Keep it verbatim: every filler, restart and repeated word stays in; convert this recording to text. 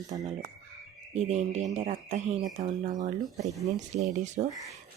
తొనలు. ఇదేంటి అంటే రక్తహీనత ఉన్నవాళ్ళు, ప్రెగ్నెన్సీ లేడీస్.